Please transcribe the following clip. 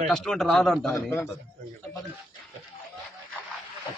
కష్టం అంటే రాదంట అని.